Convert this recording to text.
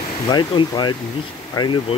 Weit und breit nicht eine Wolke.